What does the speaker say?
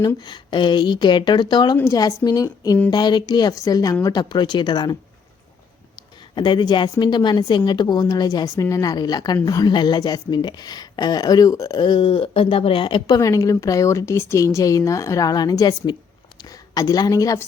ഈ കേട്ടിടത്തോളം ജാസ്മിന് ഇൻഡയറക്റ്റ്ലി അഫ്സലിനെ അങ്ങോട്ട് അപ്രോച്ച് ചെയ്തതാണ്. അതായത് ജാസ്മിന്റെ മനസ്സ് എങ്ങോട്ട് പോകുന്നുള്ളത് ജാസ്മിൻ തന്നെ അറിയില്ല, കൺട്രോളിലല്ല ജാസ്മിന്റെ. ഒരു എന്താ പറയുക, എപ്പോൾ വേണമെങ്കിലും പ്രയോറിറ്റീസ് ചേഞ്ച് ചെയ്യുന്ന ഒരാളാണ് ജാസ്മിൻ. അതിലാണെങ്കിൽ.